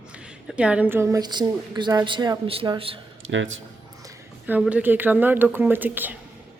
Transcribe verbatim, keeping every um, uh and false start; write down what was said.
Yardımcı olmak için güzel bir şey yapmışlar. Evet. Yani buradaki ekranlar dokunmatik.